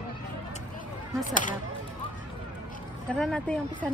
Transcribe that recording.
Masarap. Tara natin yung umpisa.